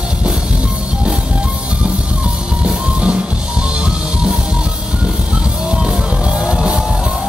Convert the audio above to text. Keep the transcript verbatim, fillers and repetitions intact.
(no speech)